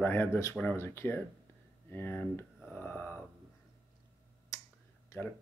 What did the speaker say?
I had this when I was a kid and got it.